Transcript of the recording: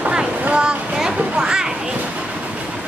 Ảnh được, cái này không có ảnh.